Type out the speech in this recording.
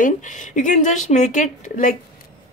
You can just make it like.